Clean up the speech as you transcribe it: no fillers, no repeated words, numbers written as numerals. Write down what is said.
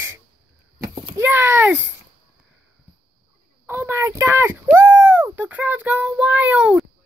Yes! Oh my gosh! Woo! The crowd's going wild!